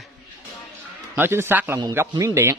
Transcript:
Nói chính xác là nguồn gốc Miến Điện.